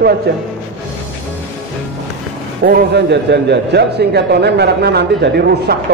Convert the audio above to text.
Itu aja. Urusan jajal-jajal sing ketone mereknya nanti jadi rusak.